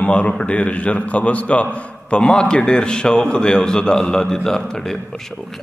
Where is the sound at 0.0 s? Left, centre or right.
Left.